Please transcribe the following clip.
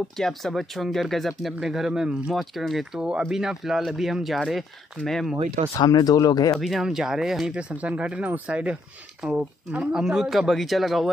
कि आप सब अच्छे होंगे और गाइस अपने अपने घरों में मौज करेंगे। तो अभी ना फिलहाल अभी हम जा रहे हैं, मैं मोहित और सामने दो लोग हैं। अभी ना हम जा रहे हैं यहीं पे शमशान घाट है ना, उस साइड वो अमरूद का बगीचा लगा हुआ।